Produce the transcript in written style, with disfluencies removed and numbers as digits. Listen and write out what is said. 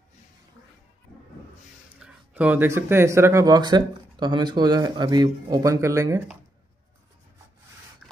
तो देख सकते हैं इस तरह का बॉक्स है। तो हम इसको जो है अभी ओपन कर लेंगे।